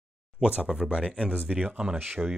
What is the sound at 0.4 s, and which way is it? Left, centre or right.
Speech, right.